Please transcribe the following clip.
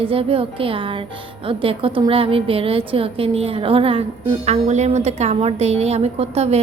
যাবে ওকে। আর দেখো তোমরা, আমি বেরোয়েছি ওকে নিয়ে, আর ওর আঙ্গুলের মধ্যে কামড় দেয়নি। আমি কোথাও।